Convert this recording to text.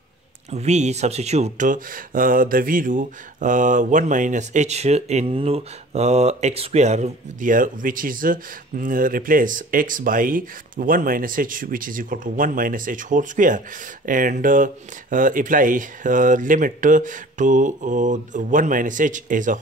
We substitute the value 1 minus h in x square there, which is replace x by 1 minus h, which is equal to 1 minus h whole square, and apply limit to 1 minus h as a